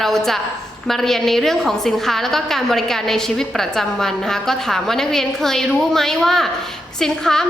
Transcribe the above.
เราจะมาเรียนในเรื่องของสินค้าแล้วก็การบริการในชีวิตประจำวันนะคะ ก็ถามว่านักเรียนเคยรู้ไหมว่าสินค้า